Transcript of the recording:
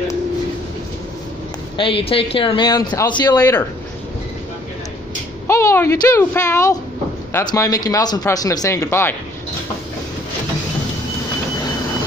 Hey, you take care, man. I'll see you later. Oh, you too, pal. That's my Mickey Mouse impression of saying goodbye.